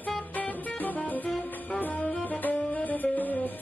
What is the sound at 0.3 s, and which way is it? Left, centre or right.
Music, left.